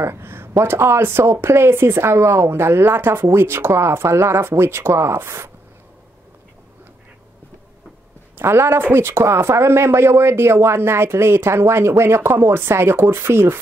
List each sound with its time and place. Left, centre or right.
0.0 s speech: right
8.4 s speech: right